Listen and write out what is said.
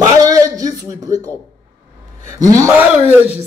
Marriages will break up. Marriages.